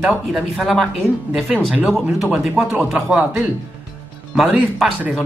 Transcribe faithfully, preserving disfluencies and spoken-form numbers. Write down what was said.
Y David Alaba en defensa. Y luego, minuto cuarenta y cuatro, otra jugada del Madrid, pase de